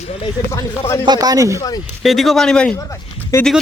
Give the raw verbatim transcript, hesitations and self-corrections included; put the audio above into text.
ভাই পানি, এদিকেও পানি ভাই, এদিকেও।